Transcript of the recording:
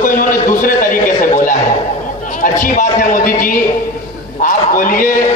इन्होंने दूसरे तरीके से बोला है। अच्छी बात है मोदी जी, आप बोलिए।